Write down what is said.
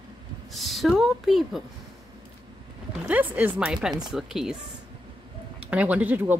So people, this is my pencil case, and I wanted to do a